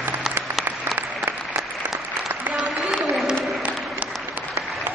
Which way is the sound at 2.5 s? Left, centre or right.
Centre.